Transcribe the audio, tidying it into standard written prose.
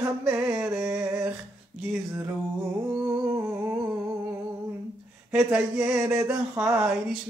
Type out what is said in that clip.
המלך גזרו את הילד החי.